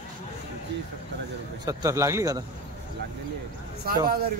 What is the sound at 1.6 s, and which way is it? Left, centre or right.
Speech, centre.